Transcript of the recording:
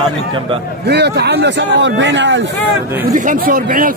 عاملين كام بقى؟ ديت عامله 47000 ودي 45000.